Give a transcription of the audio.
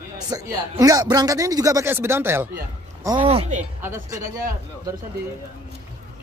Iya. Enggak, berangkatnya ini juga pakai sepeda ontel? Iya. Oh. Ada sepedanya barusan di.